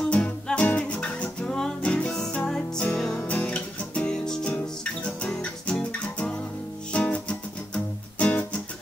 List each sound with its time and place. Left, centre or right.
0.0 s music: centre
3.3 s music: centre